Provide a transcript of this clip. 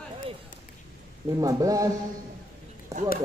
15-12.